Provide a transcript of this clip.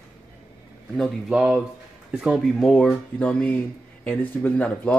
You know, the vlogs, it's gonna be more, you know what I mean? And this is really not a vlog.